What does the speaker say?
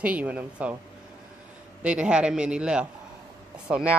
Continuing them, so they didn't have that many left. So now.